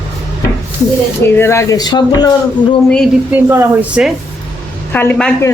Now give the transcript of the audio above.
ঈদের আগে সবগুলো রুমই ডিপ ক্লিন করা হয়েছে, খালি বাকি।